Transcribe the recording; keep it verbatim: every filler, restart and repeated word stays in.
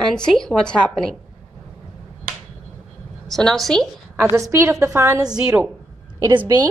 And see what's happening. So now see, as the speed of the fan is zero, it is being